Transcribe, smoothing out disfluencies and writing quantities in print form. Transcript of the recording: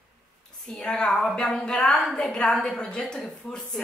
Sì, raga, abbiamo un grande, grande progetto che forse.